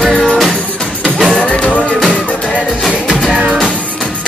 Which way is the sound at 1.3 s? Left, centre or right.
Left.